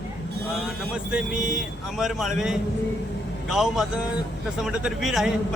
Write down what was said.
नमस्ते, मी अमर माळवे. गाव माझं तसं म्हटलं तर वीर आहे.